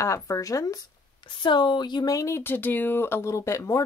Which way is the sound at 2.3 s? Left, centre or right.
Left.